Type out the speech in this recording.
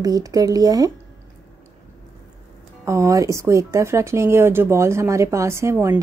Beat कर लिया है और इसको एक तरफ रख लेंगे। और जो बॉल्स हमारे पास हैं वो अंडे।